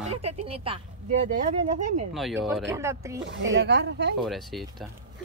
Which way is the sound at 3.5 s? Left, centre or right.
Right.